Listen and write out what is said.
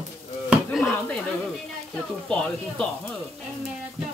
Twb mag ntej ntawd, lwm tus pom lwm tus tom.